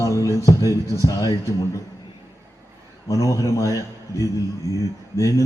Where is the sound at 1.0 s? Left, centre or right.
Left.